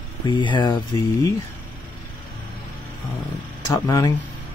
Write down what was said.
We have the top mounting.